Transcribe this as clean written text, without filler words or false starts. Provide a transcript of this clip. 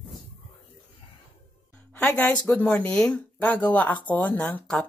Hi guys, good morning. Gagawa ako ng cup.